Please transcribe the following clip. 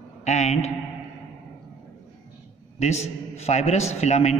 And this fibrous filament.